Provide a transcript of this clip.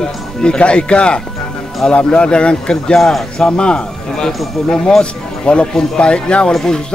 Ika-Ika. Alhamdulillah dengan kerja sama untuk Tumpuk Lumus, walaupun pahitnya, walaupun susah.